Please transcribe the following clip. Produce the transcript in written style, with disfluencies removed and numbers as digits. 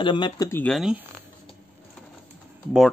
Ada map ketiga nih. Board.